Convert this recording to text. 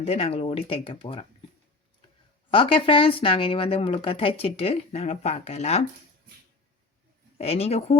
வந்து நாங்கள் ஓடி தைக்க போகிறோம். ஓகே ஃப்ரெண்ட்ஸ், நாங்கள் இனி வந்து முழுக்க தைச்சிட்டு நாங்கள் பார்க்கலாம். நீங்கள்.